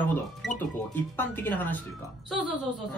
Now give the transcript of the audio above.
るほど。もっとこう一般的な話というか。そうそうそうそう。